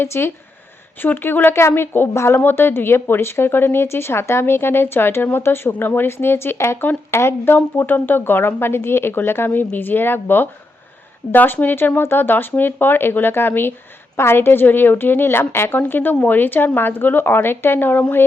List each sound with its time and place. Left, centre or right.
0.0 s speech: left